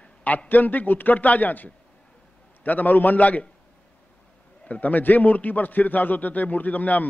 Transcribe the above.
આત્યંતિક ઉત્કટતા જ્યાં છે ત્યાં તમારું મન લાગે. તમે જે મૂર્તિ પર સ્થિર થશો તે મૂર્તિ તમને આમ.